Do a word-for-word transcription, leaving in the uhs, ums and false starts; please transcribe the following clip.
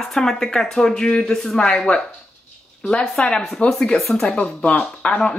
Last time I think I told you this is my what left side. I'm supposed to get some type of bump. I don't